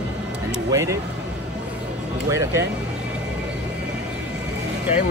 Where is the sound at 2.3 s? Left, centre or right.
Centre.